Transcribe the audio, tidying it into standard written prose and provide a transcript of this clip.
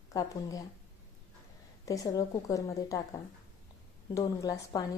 कापून घ्या. ते सगळं कुकरमध्ये टाका. 2 ग्लास पाणी.